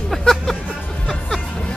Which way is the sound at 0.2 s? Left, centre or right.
Centre.